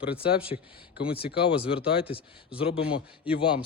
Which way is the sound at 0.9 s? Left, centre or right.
Left.